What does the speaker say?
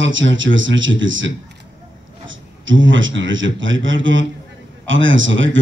Çerçevesine çekilsin. Cumhurbaşkanı Recep Tayyip Erdoğan, anayasada.